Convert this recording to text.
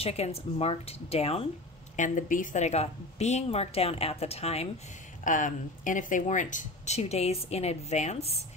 Chickens marked down and the beef that I got being marked down at the time, and if they weren't 2 days in advance,